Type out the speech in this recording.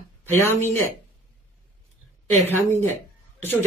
ဘုရားမီးနဲ့ ဧည့်ခန်းမီးနဲ့ တချို့။